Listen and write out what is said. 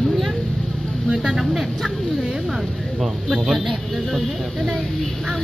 Nhá. Người ta đóng đẹp chắc như thế mà bật là đẹp ra rơi hết. Cái đây bao.